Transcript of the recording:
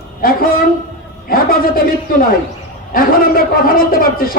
এখন হেফাজতে মৃত্যু নাই, এখন আমরা কথা বলতে পারছি।